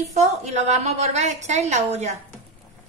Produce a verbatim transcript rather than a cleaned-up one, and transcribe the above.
Y lo vamos a volver a echar en la olla.